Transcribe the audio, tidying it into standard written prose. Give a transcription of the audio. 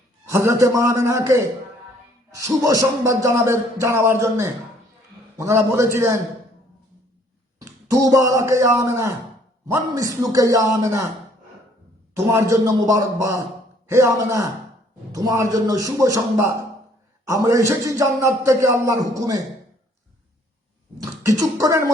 হযরতে মা আমেনাকে শুভ সংবাদ জানাবার জন্যে ওনারা বলেছিলেন, তুবা লাকা ইয়া আমেনা, মান মিসলুকা ইয়া আমেনা, তোমার জন্য মুবারকবাদ হে আমেনা, তোমার জন্য শুভ সংবাদ। আমরা এসেছি জান্নাত থেকে আল্লাহর হুকুমে, কিছুক্ষণের।